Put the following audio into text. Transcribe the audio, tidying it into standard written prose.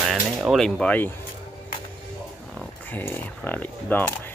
នេះអូលេខ8 OK ផ្លែលេខ10។